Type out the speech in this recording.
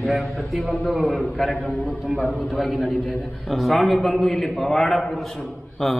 ಪ್ರತಿಯೊಂದು ಕಾರ್ಯಕ್ರಮಗಳು ತುಂಬಾ ಅದ್ಭುತವಾಗಿ ನಡೀತಾ ಇದೆ. ಸ್ವಾಮಿ ಬಂದು ಇಲ್ಲಿ ಪವಾಡ ಪುರುಷರು.